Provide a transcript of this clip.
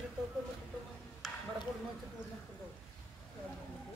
ഇവിടെ കൊണ്ടു വെച്ചിട്ട്.